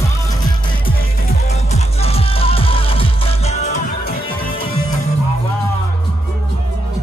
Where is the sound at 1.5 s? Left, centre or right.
Centre.